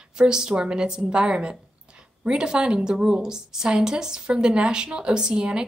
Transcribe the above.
for a storm in its environment. Redefining the rules. Scientists from the National Oceanic